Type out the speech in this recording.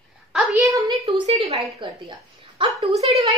अब ये हमने 2 से डिवाइड कर दिया। अब 2 से डिवाइड